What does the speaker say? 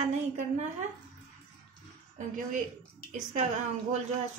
नहीं करना है क्योंकि इसका घोल जो है।